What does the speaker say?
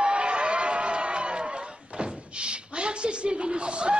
Şş, ayak sesleri geliyor.